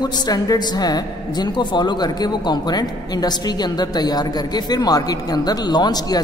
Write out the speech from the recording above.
कुछ स्टैंडर्ड्स हैं जिनको फॉलो करके वो कंपोनेंट इंडस्ट्री के अंदर तैयार करके फिर मार्केट के अंदर लॉन्च किया।